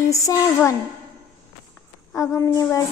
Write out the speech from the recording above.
7। अब हमने वर्ड।